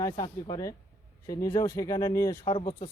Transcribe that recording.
চাকরি করে, সে নিজেও সেখানে নিয়ে সর্বোচ্চ।